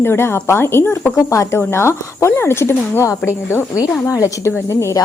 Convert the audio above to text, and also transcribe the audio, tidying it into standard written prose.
அப்பா இன்னொரு பக்கம் பார்த்தோன்னா பொண்ணு அழைச்சிட்டு வாங்க அப்படிங்கிறதும் வீராவை அழைச்சிட்டு வந்து நேரா.